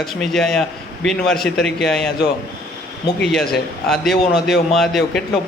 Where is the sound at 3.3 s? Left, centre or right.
Centre.